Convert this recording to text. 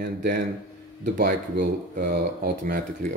And then the bike will automatically